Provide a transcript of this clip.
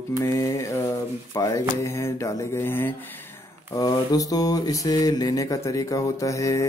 में पाए गए हैं, डाले गए हैं। दोस्तों, इसे लेने का तरीका होता है।